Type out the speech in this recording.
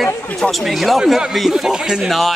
Touch me. Look at me fucking night.